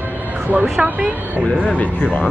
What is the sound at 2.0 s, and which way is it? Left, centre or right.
Speech, left.